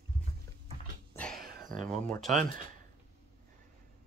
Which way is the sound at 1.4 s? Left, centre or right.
Right.